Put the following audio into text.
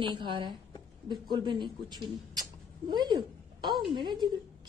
नहीं खा रहा है, बिल्कुल भी नहीं, कुछ भी नहीं। गोलू, ओ मेरा जिगर।